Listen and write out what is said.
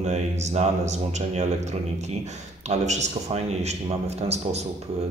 I znane złączenie elektroniki, ale wszystko fajnie, jeśli mamy w ten sposób.